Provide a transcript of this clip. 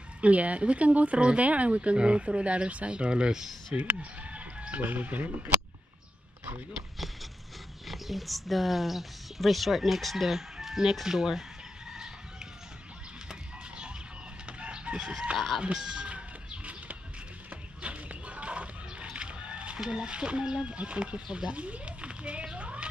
Yeah, we can go through there and we can go through the other side. So let's see what we're gonna look at. There we go. It's the resort next door. Next door. This is Cubs. You left it, my love? I think you forgot.